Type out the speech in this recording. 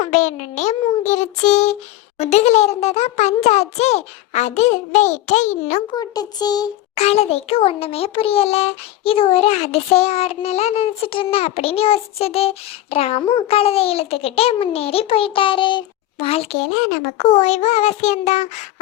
வேணும்னே மூங்கிருச்சு. முதுகுல இருந்ததா பஞ்சாச்சே, அது வெயிட்டை இன்னும் கூட்டுச்சு. கழுதைக்கு ஒண்ணுமே புரியல. இது ஒரு அதிசய ஆறுனெல்லாம் நினைச்சிட்டு இருந்தேன் அப்படின்னு யோசிச்சது. ராமு கழுதை இழுத்துக்கிட்டே முன்னேறி போயிட்டாரு. வாழ்க்கையில நமக்கு ஓய்வு அவசியம்தான்.